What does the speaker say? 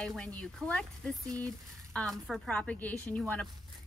When you collect the seed for propagation, you want to